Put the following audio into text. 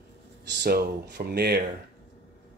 So from there,